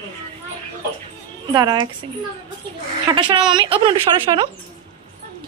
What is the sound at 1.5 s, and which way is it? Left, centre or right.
Speech, centre.